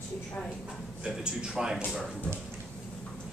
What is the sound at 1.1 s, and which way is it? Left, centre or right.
Speech, centre.